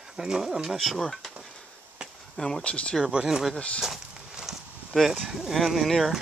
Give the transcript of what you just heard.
I'm not sure how much is here, but anyway, there's that, and in there.